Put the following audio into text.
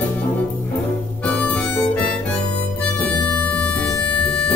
(no speech)